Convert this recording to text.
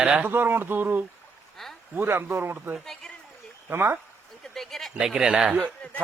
ఎంత దూరం ఉంటుంది ఊరు? ఊరు ఎంత దూరం ఉంటుంది ఏమా? దగ్గరేనా?